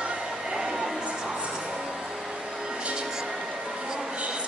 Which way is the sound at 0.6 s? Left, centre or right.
Centre.